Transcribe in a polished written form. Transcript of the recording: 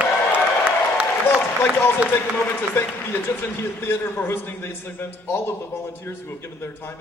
I'd like to also take a moment to thank the Egyptian Theater for hosting this event, all of the volunteers who have given their time.